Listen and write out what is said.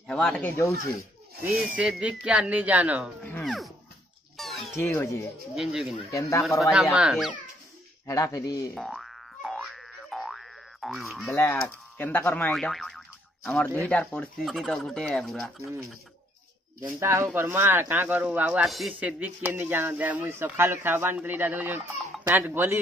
ହେବାଟାକେ ଯାଉଛେ। ତୁଇ ସେ ଦିଗ୍ କେ ଆର୍ ନି ଜାନ। ଠିକ୍ ଅଛେ। ଜାନିଛୁ କି ନି? କେନ୍ତା କରବା ଯେ ଆଗକେ ହେଟା ଫେରି ବେଲେ କେନ୍ତା କର୍ମା ଏଇଟା? ଆମର୍ ଦୁଇଟାର ପରିସ୍ଥିତି ତ ଗୁଟେ ହେ ପୁରା। ଯେନ୍ତା ହଉ କର୍ମା, କାଁ କରବୁ ବାବୁ, ଆର୍ ତୁଇ ସେ ଦିଗ୍ କେ ନି ଜାନ ଦେ, ମୁଇଁ ସକାଲୁ ଖାଇବା ନି ଦେଲି, ଇଟା ଦେଖୁଛୁ, ପେଟ୍ ଗଲି।